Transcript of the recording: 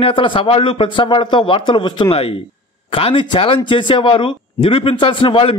నేతల సవాళ్లు ప్రతి సవాళ్లతో వార్తలు వస్తున్నాయి. కానీ ఛాలెంజ్ చేసేవారు, నిరూపించాల్సిన వాళ్ళు.